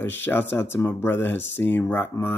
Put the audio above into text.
Shouts out to my brother Hasim Rahman.